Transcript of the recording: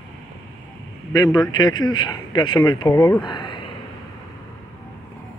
Benbrook, Texas. Got somebody pulled over.